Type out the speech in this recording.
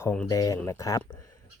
ทองแดงนะครับ